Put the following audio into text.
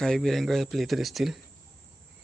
काही विरंगुळे आपल्या इथे दिसतील.